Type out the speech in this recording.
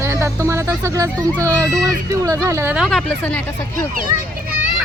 तर तुम्हाला तर सगळंच तुमचं डोळंच पिवळं झालं. बघा आपलं सण्या कसा खेळतोय.